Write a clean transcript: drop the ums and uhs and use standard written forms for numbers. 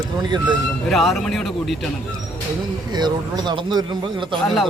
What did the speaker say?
എത്ര മണിക്കുണ്ടായിരുന്നു? ഒരു 6 മണിയോട് കൂടിയിട്ടാണ്. അതിന് റോഡിലൂടെ നടന്നു വരുമ്പോൾ നിങ്ങളെ അല്ല.